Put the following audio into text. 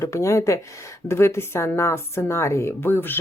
Припиняєте дивитися на сценарії. Ви вже